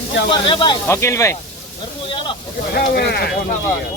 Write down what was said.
Akhilbhai.